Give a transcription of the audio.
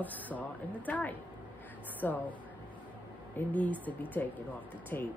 Salt in the diet. So it needs to be taken off the table.